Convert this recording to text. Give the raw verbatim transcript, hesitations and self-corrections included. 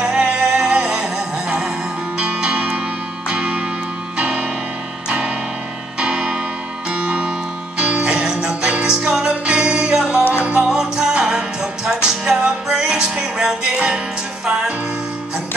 And I think it's gonna be a long, long time till touchdown brings me round again to find.